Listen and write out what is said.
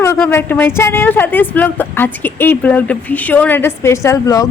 Welcome back to my channel Sathi's blog. তো আজকে এই ব্লগটা ভীষণ একটা স্পেশাল ব্লগ।